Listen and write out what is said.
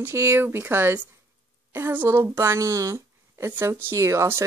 To you because it has a little bunny. It's so cute. I'll show